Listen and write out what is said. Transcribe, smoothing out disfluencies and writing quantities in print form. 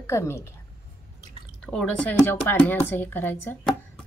कमी घ्या. थोडंसं ह्याच्यावर पाणी असं हे करायचं.